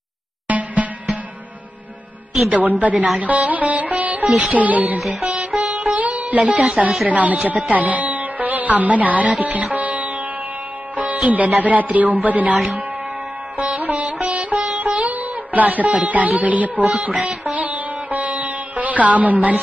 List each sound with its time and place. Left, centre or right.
0.5 s music: right
2.5 s music: right
4.4 s speech: right
5.2 s music: right
5.9 s music: right
7.1 s speech: right
11.0 s music: right
13.7 s music: right
15.1 s speech: right
17.2 s music: right